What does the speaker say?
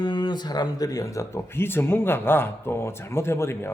사람들이 이제 또 비전문가가 또 잘못해버리면.